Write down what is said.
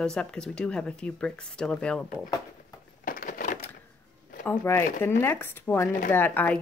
Those up because we do have a few bricks still available. All right, the next one that I